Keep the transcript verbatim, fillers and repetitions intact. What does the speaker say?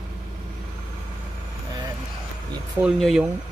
And i-full nyo yung